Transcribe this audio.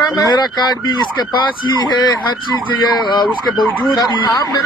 मेरा कार्ड भी इसके पास ही है, हर चीज ये उसके बावजूद भी।